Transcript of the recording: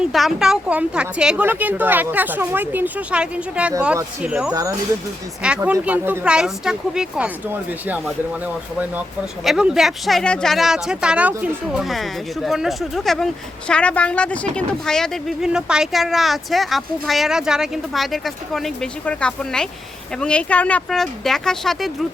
দামটাও কম থাকছে। এগুলো কিন্তু একটা সময় 300 350 টাকা গজ ছিল। যারা নেবেন দ্রুত স্ক্রিনশট দিয়ে এখন কিন্তু পাঠিয়ে দিবেন, কারণ কি প্রাইসটা খুবই কম। কাস্টমার বেশি আমাদের, মানে সবাই নক করে সবাই এবং ব্যবসায়ীরা যারা আছে তারাও কিন্তু হ্যাঁ, সুবর্ণ সুযোগ। এবং সারা বাংলাদেশে কিন্তু ভাইয়াদের বিভিন্ন পাইকাররা আছে, আপু ভাইয়ারা, যারা কিন্তু ভাইদের কাছ থেকে অনেক বেশি করে কাপড় নেয় এবং এই কারণে আপনারা দেখার সাথে দ্রুত।